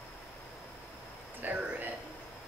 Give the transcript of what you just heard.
Did I ruin it?